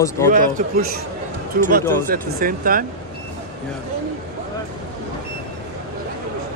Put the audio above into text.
You have to push two buttons at the same time. Yeah.